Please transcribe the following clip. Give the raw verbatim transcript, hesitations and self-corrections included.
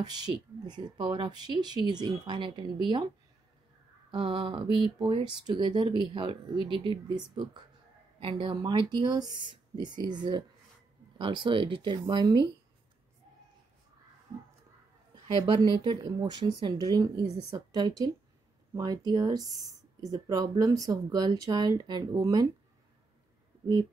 She. This is Power of She. She is infinite and beyond. Uh, we poets together we have we did it this book. And uh, My Tears, this is uh, also edited by me. Hibernated Emotions and Dream is the subtitle. My Tears is the problems of girl child and woman. We